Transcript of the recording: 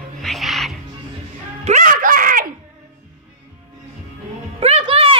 Oh my God. Brooklyn! Brooklyn!